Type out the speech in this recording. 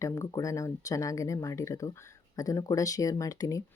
ಐಟಮ್ಗೂ ಕೂಡ ನಾವು ಚೆನ್ನಾಗೇ ಮಾಡಿರೋದು, ಅದನ್ನು ಕೂಡ ಶೇರ್ ಮಾಡ್ತೀನಿ.